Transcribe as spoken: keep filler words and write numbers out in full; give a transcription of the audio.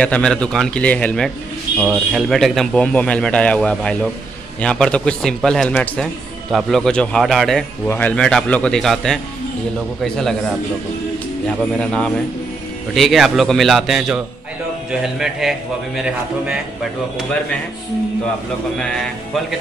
था मेरा दुकान के लिए हेलमेट, और हेलमेट एकदम बम बम हेलमेट आया हुआ है भाई लोग। यहाँ पर तो कुछ सिंपल हेलमेट्स हैं, तो आप लोग को जो हार्ड हार्ड है वो हेलमेट आप लोग को दिखाते हैं। ये लोगों कैसा लग रहा है आप लोग को, यहाँ पर मेरा नाम है, तो ठीक है आप लोग को मिलाते हैं। जो भाई लोग जो हेलमेट है वो अभी मेरे हाथों में है, बट वो कवर में है, तो आप लोग को मैं खोल के।